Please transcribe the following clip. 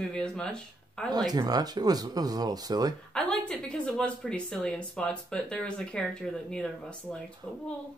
Movie as much. I liked Not too much. It was a little silly. I liked it because it was pretty silly in spots, but there was a character that neither of us liked. But we'll